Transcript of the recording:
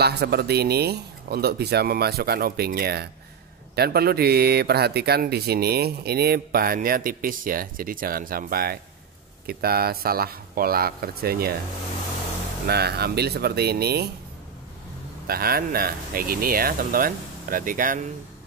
Seperti ini untuk bisa memasukkan obengnya. Dan perlu diperhatikan di sini, ini bahannya tipis ya, jadi jangan sampai kita salah pola kerjanya. Nah, ambil seperti ini, tahan. Nah, kayak gini ya teman-teman, perhatikan.